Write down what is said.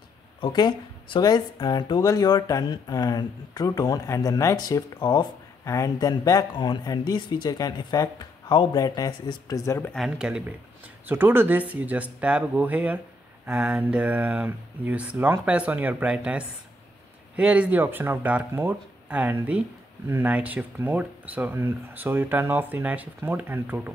Okay, so guys, toggle your True Tone and the night shift off and then back on, and this feature can affect how brightness is preserved and calibrated. So to do this, you just tap go here and use long press on your brightness. Here is the option of dark mode and the night shift mode. So you turn off the night shift mode and True Tone.